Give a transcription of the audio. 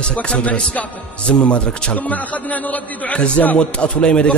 እስኪከሰክሰው ድረስ ዝም ማድረግ ቻልኩ። ከዚያም ወጣቱ ላይ።